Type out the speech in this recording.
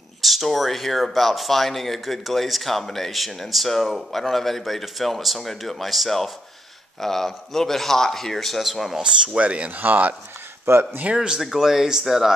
Story here about finding a good glaze combination, and so I don't have anybody to film it, so I'm going to do it myself. A little bit hot here, so that's why I'm all sweaty and hot. But here's the glaze that